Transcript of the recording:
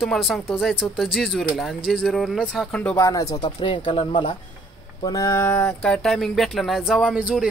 तुम्हाला सांगतो, जायचं होतं जेजुरीला आणि जेजुरीवरूनच हा खंडोबा आणायचा होता प्रियंकाला आणि मला, पण काय टायमिंग भेटलं नाही. जेव्हा आम्ही जोडी.